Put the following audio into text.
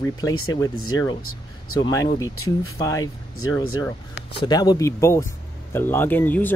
Replace it with zeros. So mine will be 2500. So that will be both the login user.